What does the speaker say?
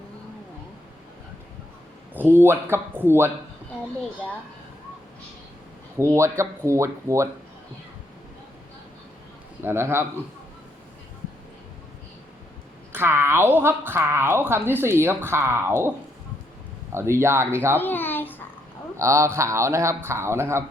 ขวดครับขวด แล้วเด็กอ่ะ ขวดครับขวดขวดนะครับ ขาวครับขาวคำที่สี่ครับขาว เอาดียากดีครับ นี่ไงขาว ขาวนะครับขาวนะครับ